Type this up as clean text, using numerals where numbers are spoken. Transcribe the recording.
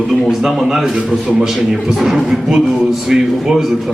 Думав, здам аналізи просто в машині, посижу, відбуду свій обов'язок.